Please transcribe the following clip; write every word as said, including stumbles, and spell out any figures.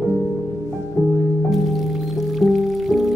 (no speech)